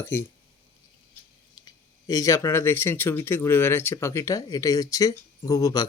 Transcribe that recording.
পাখি। এই যে আপনারা দেখছেন ছবিতে ঘুরে বেড়াচ্ছে পাখিটা, এটাই হচ্ছে ঘুঘু পাখি।